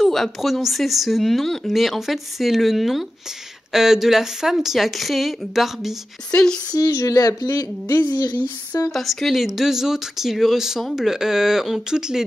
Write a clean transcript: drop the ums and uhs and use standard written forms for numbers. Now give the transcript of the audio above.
À prononcer ce nom, mais en fait c'est le nom de la femme qui a créé Barbie. Celle-ci, je l'ai appelée Désiris parce que les deux autres qui lui ressemblent ont toutes les